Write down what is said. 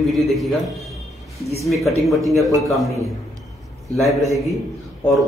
Video देखिएगा जिसमें cutting वटिंग का कोई काम नहीं है, लाइव रहेगी। और।